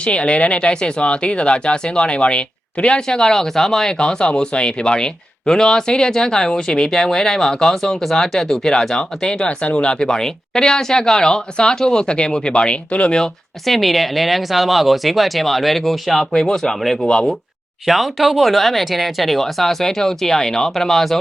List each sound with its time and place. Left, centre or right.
0.0 s speech: left
13.7 s speech: centre
16.3 s speech: centre
16.6 s speech: centre